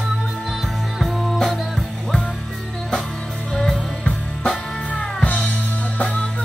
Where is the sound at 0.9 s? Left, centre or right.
Centre.